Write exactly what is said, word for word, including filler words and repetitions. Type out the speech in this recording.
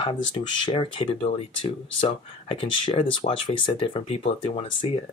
Have this new share capability too, so I can share this watch face to different people if they want to see it.